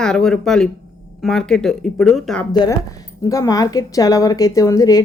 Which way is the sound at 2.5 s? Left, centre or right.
Centre.